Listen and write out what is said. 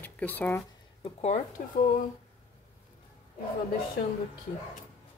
Porque eu corto e vou deixando aqui.